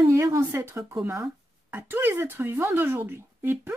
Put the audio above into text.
Ancêtre commun à tous les êtres vivants d'aujourd'hui. Et plus